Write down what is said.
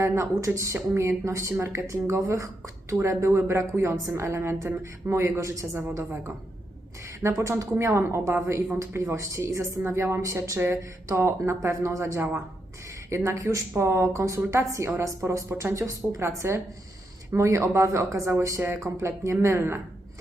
Nauczyć się umiejętności marketingowych, które były brakującym elementem mojego życia zawodowego. Na początku miałam obawy i wątpliwości i zastanawiałam się, czy to na pewno zadziała. Jednak już po konsultacji oraz po rozpoczęciu współpracy moje obawy okazały się kompletnie mylne.